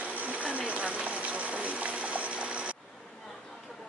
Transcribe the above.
Magkano yung aming hot chocolate?